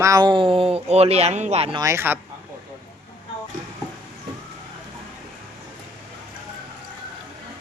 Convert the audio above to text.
เอาโอเลี้ยงหวานน้อยครับ